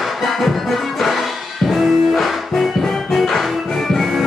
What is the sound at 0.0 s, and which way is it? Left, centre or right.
Music, centre.